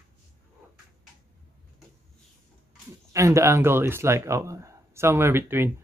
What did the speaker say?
And the angle is like somewhere between